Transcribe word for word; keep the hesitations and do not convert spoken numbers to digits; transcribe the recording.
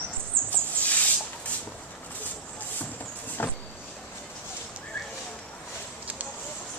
(no speech)